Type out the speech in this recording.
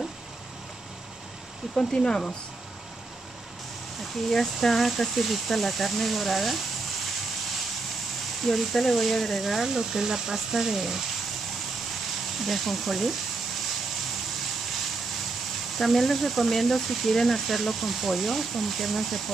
Y continuamos. Aquí ya está casi lista la carne dorada. Y ahorita le voy a agregar lo que es la pasta de ajonjolí. También les recomiendo, si quieren hacerlo con pollo, con piernas de pollo.